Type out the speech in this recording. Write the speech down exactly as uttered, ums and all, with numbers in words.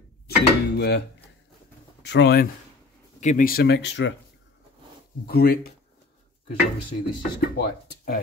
to uh, try and give me some extra grip, because obviously this is quite a